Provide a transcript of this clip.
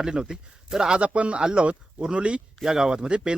आली नव्हती. तर आज आपण आलो आहोत उर्नोली या गावात, म्हणजे पेण.